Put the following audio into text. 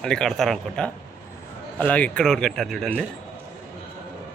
మళ్ళీ కడతారు అనుకుంటా. అలాగే ఇక్కడ ఒకటి కట్టారు చూడండి.